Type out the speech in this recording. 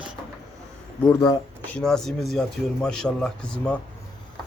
Burada şinasimiz yatıyor maşallah kızıma.